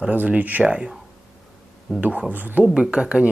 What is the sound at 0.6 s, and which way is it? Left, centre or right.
Speech, centre.